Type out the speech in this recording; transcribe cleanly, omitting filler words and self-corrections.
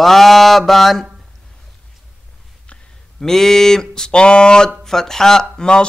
Baabaan. Miim, صاد, fatha,